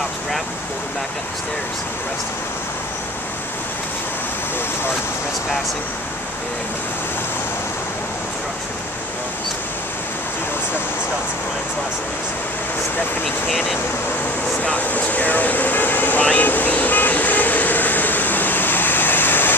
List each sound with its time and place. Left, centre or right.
13.5 s speech: centre
14.6 s air conditioning: left